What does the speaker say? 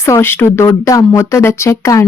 So ಅಷ್ಟು ದೊಡ್ಡ ಮೊತ್ತದ ಚೆಕ್.